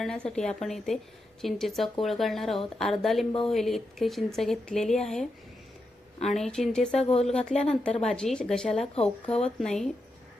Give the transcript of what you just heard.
करण्यासाठी आपण इथे चिंचेचा कोळ घालणार आहोत. अर्धा लिंब होईल इतकी चिंच घेतलेली आहे आणि चिंचेचा घोल घातल्यानंतर भाजी घशाला खवखवत नाही.